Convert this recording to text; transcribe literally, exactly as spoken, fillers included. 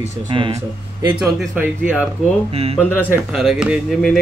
Sorry sir, ए चौंतीस five G आपको पंद्रह से अट्ठारह की रेंज में।